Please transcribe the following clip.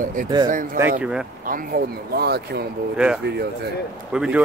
At the same time, Thank you, man. I'm holding the law accountable with this videotape. We've been doing.